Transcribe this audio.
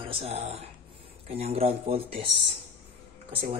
Para sa kanyang ground fault test. Kasi wala.